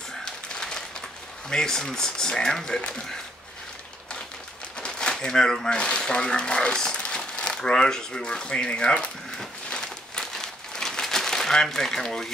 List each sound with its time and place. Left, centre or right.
0.2 s typewriter: centre
1.5 s speech: centre
4.7 s a sound: centre
5.8 s speech: centre
9.4 s crumpling: centre